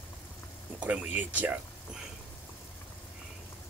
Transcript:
これも入れちゃう。